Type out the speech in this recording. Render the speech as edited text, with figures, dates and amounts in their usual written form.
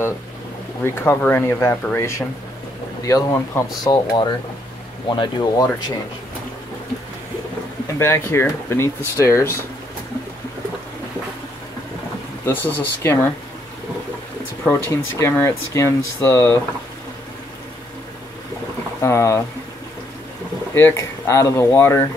Recover any evaporation. The other one pumps salt water when I do a water change. And back here, beneath the stairs, this is a skimmer. It's a protein skimmer. It skims the ick out of the water.